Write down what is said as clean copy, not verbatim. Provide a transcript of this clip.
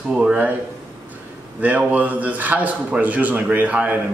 School, right? There was this high school person. She was in a grade higher than